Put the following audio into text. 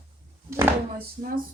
Дивимось.